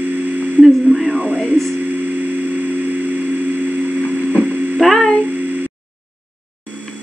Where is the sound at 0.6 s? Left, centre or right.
Centre.